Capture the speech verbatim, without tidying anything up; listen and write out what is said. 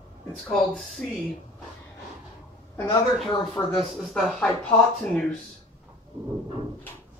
It's called C. Another term for this is the hypotenuse.